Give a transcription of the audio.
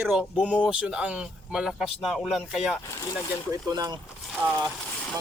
Pero bumuhos yun ang malakas na ulan kaya linagyan ko ito ng